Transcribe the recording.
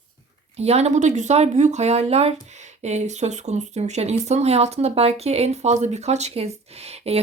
Yani burada güzel büyük hayaller söz konusuymuş. Yani insanın hayatında belki en fazla birkaç kez